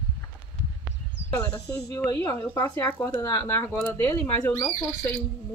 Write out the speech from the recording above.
Galera, vocês viram aí, ó, eu passei a corda na argola dele, mas eu não forcei.